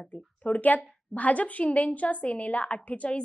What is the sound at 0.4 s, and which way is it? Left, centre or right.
A woman's voice, left.